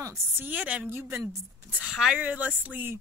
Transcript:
Don't see it and you've been tirelessly.